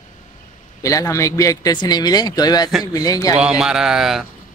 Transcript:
फिलहाल हम एक भी एक्टर से नहीं मिले, कोई बात नहीं, मिलेंगे वो हमारा।